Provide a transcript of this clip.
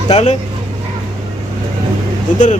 তাহলে তোদের।